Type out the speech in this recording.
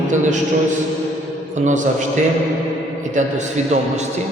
Помітили щось, воно завжди йде до свідомості.